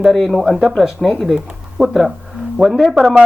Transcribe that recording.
ಎಂದರೇನು ಅಂತ ಪ್ರಶ್ನೆ ಇದೆ. ಉತ್ತರ: ಒಂದೇ ಪರಮಾಣು.